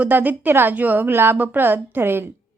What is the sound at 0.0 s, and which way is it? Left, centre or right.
A woman's voice, right.